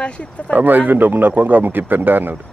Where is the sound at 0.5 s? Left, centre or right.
Right.